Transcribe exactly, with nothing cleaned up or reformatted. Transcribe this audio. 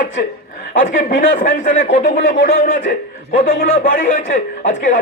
আজকে বিনা স্যাংশনে কতগুলো গোডাউন আছে, কতগুলো বাড়ি হয়েছে আজকে।